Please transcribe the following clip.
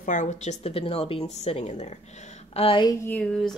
Far with just the vanilla beans sitting in there. I use